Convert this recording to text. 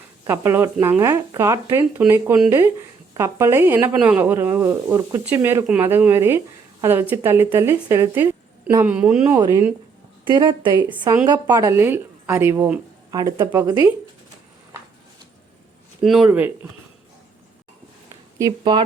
கப்பல் ஓட்டினாங்க. காற்றின் துணை கொண்டு கப்பலை என்ன பண்ணுவாங்க? ஒரு ஒரு குச்சி மாரி இருக்கும், மதகு மாரி, அதை வச்சு தள்ளி தள்ளி செலுத்தி. நம் முன்னோரின் திறத்தை சங்க பாடலில் அறிவோம். அடுத்த பகுதி நூல்வெளி.